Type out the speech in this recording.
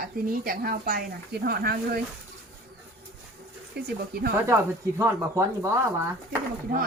ทีนี้จากเฮาไปนะคิดฮอดเฮาอยู่เฮ้ย คือสิบ่คิดฮอด เขาเจ้าเพิ่นคิดฮอดบ่ควรอยู่บ่วะ คือสิบ่คิดฮอด